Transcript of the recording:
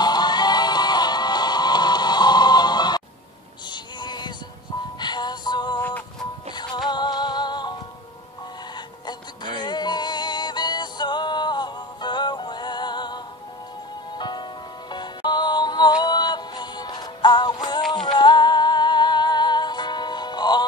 Jesus has overcome, and the grave is overwhelmed. No more pain, I will rise.